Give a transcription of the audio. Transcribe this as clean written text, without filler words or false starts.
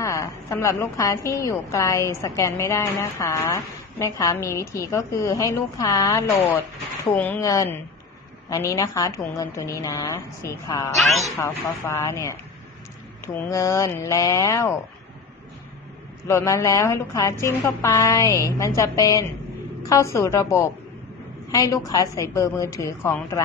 สำหรับลูกค้าที่อยู่ไกลสแกนไม่ได้นะคะแม่ค้ามีวิธีก็คือให้ลูกค้าโหลดถุงเงิน อันนี้นะคะ ถุงเงินตัวนี้นะ สีขาวขาวฟ้าฟ้าเนี่ย ถุงเงินแล้ว โหลดมาแล้วให้ลูกค้าจิ้มเข้าไป มันจะเป็นเข้าสู่ระบบ ให้ลูกค้าใส่เบอร์มือถือของเรา